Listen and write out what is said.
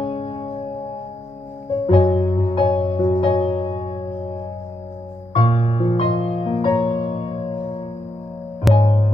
(no speech)